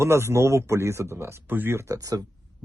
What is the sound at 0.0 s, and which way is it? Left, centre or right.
Speech, right.